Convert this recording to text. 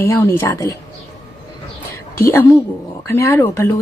ရောက်နေကြသလဲ။ဒီအမှုကိုရောခင်ဗျားတို့ဘလို့